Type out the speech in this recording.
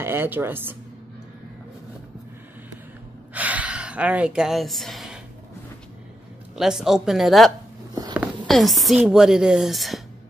Address. All right, guys. Let's open it up and see what it is.